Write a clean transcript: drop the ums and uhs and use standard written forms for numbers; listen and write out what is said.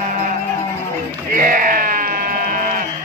Iya.